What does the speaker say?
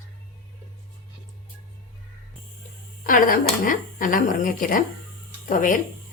அவ்வளோதான் பாருங்கள், நல்லா முருங்கைக்கீரை துவையல்.